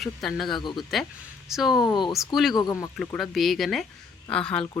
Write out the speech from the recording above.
ತಣ್ಣಗಾಗೋಗುತ್ತೆ. So ಸ್ಕೂಲಿಗೆ ಹೋಗೋ ಮಕ್ಕಳು ಕೂಡ ಬೇಗನೆ ಹಾಲು.